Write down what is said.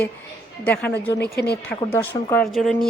দেখানোর জন্য, এখানে ঠাকুর দর্শন করার জন্য নিয়ে।